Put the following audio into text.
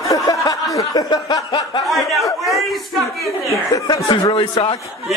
All right, now, where are you stuck in there? She's really stuck?